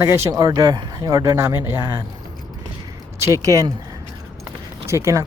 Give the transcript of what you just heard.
Na guys, yung order namin, ayan. Chicken. Chicken lang.